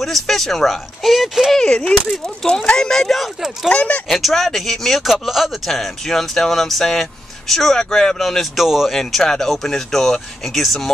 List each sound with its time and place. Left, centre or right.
0.0 s speech: centre
1.5 s speech: centre
3.7 s speech: left
4.1 s speech: centre
8.6 s speech: centre
8.9 s speech: centre